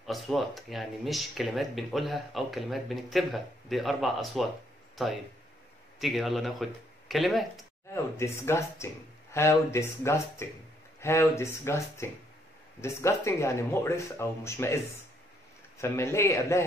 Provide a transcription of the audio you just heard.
أصوات، يعني مش كلمات بنقولها أو كلمات بنكتبها، دي أربع أصوات. طيب تيجي يلا ناخد كلمات. How disgusting، how disgusting، how disgusting. Disgusting يعني مقرف أو مشمئز. فلما نلاقي قبلها.